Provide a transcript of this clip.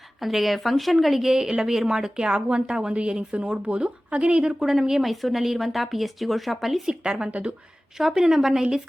ಅಂದರೆ ಫಂಕ್ಷನ್ಗಳಿಗೆ ಎಲ್ಲ ವೇರ್ ಮಾಡೋಕ್ಕೆ ಆಗುವಂತಹ ಒಂದು ಇಯರಿಂಗ್ಸು ನೋಡ್ಬೋದು. ಹಾಗೆಯೇ ಇದು ಕೂಡ ನಮಗೆ ಮೈಸೂರಿನಲ್ಲಿ ಇರುವಂತಹ PSG gold ಶಾಪಲ್ಲಿ ಸಿಗ್ತಾ ಇರುವಂಥದ್ದು. ಶಾಪಿನ ನಂಬರ್ನ ಇಲ್ಲಿ.